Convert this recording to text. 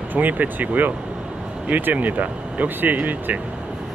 종이 패치고요. 일제입니다. 역시 일제.